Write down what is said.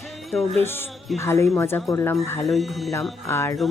তো বেশ ভালোই মজা করলাম, ভালোই ঘুরলাম। আর।